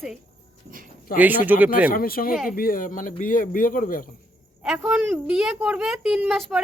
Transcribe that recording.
তো এই সুযোগে প্রেম। আপনার স্বামীর সঙ্গে কি বিয়ে, মানে বিয়ে বিয়ে করবে এখন? এখন বিয়ে করবে 3 মাস পরে।